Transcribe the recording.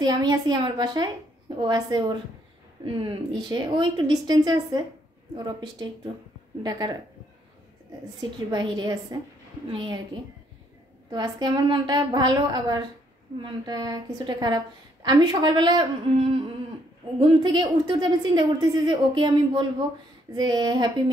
আমি আছি আমার বাসায়, ও আছে ওর ইসে, ও একটু ডিস্টেন্সে আছে, ওর অফিসটা একটু ঢাকার সিটির বাহিরে আছে, এই আর কি। তো আজকে আমার মনটা ভালো, আবার মনটা কিছুটা খারাপ। আমি সকালবেলা ঘুম থেকে উঠতে উঠতে আমি চিন্তা করতেছি যে ওকে আমি বলবো যে হ্যাপি।